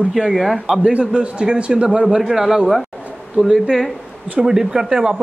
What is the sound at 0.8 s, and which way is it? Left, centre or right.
A man's voice, right.